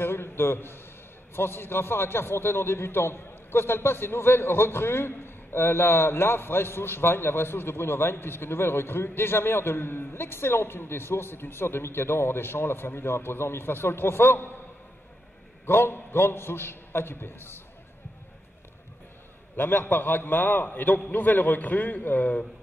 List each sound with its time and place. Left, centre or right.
0.0 s a sound: left
1.3 s a man's voice: left
15.6 s a man's voice: left
19.5 s a man's voice: left